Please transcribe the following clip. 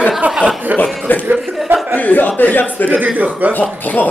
Би одоо яг Тэгээд тэгдэг байхгүй. Толгой.